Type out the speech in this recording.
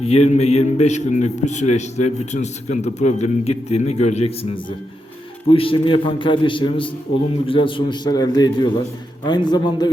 20-25 günlük bir süreçte bütün sıkıntı problemin gittiğini göreceksinizdir. Bu işlemi yapan kardeşlerimiz olumlu güzel sonuçlar elde ediyorlar. Aynı zamanda